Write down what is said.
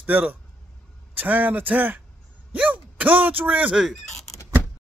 Instead of tying a tie, you country as hell.